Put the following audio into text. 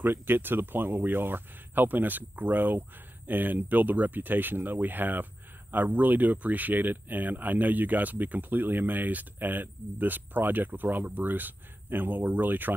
get to the point where we are, helping us grow and build the reputation that we have. I really do appreciate it, and I know you guys will be completely amazed at this project with Robert Bruce and what we're really trying.